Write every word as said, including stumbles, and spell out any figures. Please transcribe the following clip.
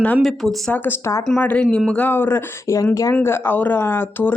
ನಂಬಿ ಪೂಜ್ಸಾಕ ಸ್ಟಾರ್ಟ್ ಮಾಡಿರಿ. ನಿಮ್ಗೆ ಅವ್ರು ಹೆಂಗೆ ಹೆಂಗೆ ಅವ್ರ ತೋರಿಸ್.